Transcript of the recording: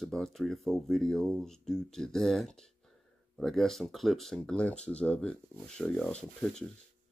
About 3 or 4 videos due to that. But I got some clips and glimpses of it. I'm going to show y'all some pictures.